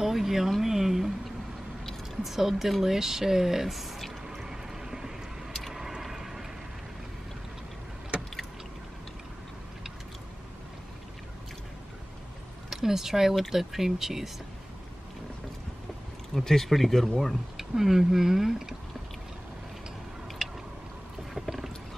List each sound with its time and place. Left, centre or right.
0.0 s a sound: centre
2.2 s speech: centre
4.4 s vehicle: centre
5.5 s vehicle: centre
8.1 s vehicle: right
12.6 s speech: centre
16.3 s speech: centre
17.6 s speech: centre
21.3 s boat: centre